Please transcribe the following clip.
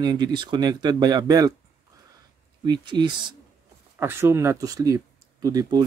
Engine is connected by a belt which is assumed not to slip to the pulley.